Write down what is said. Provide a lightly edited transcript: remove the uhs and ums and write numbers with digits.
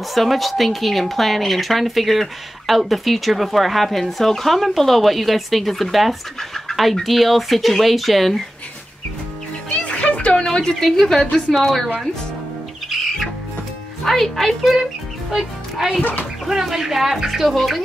So much thinking and planning and trying to figure out the future before it happens. So comment below what you guys think is the best ideal situation. These guys don't know what to think about the smaller ones. I put them like that, still holding.